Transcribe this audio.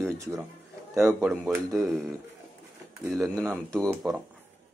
வச்சுக்கிறோம். தேவைப்படும் பொழுது இதுலேருந்து நாம் தூவ போகிறோம்.